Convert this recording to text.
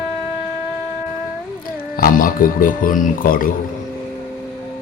আমাকে গ্রহণ করো।